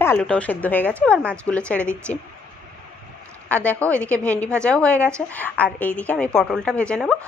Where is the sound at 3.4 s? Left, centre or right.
Centre.